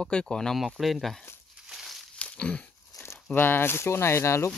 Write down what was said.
Có cây cỏ nào mọc lên cả. Và cái chỗ này là lúc